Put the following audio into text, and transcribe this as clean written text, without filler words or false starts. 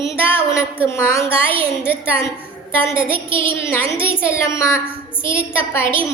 இந்தா உனக்கு மாங்காய் என்று தந்தது கிளி. நன்றி செல்லம்மா. சிரித்தபடி.